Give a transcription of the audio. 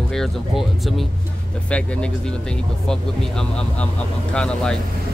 Hair is important to me. The fact that niggas even think he could fuck with me, I'm kind of like,